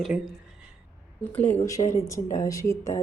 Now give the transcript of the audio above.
ಜೋಕುಲೆಗ್ ಹುಷಾರಿಜ್ಜಿಂಡ ಶೀತ.